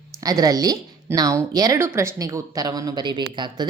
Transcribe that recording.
ಅದರಲ್ಲಿ ನಾವು ಎರಡು ಪ್ರಶ್ನೆಗೆ ಉತ್ತರವನ್ನು ಬರೀಬೇಕಾಗ್ತದೆ.